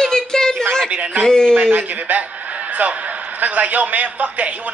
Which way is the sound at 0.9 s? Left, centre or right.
Right.